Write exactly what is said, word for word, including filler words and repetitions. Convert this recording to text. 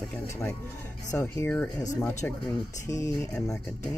Again tonight. So here is matcha green tea and macadamia.